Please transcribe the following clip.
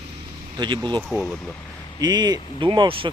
Тоді було холодно. І думав, що